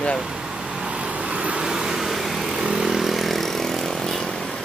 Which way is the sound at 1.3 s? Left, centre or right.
Right.